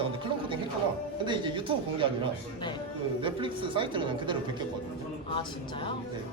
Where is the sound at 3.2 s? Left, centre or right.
Centre.